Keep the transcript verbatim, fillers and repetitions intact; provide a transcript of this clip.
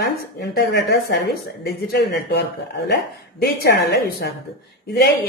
Integrated Service Digital Network, அதில் D சேனலில் use ஆகுது. இதில்.